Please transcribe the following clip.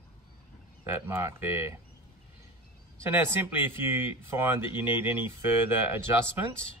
That mark there. So now simply, if you find that you need any further adjustment,